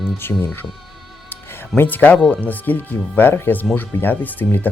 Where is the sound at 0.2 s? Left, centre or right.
Left.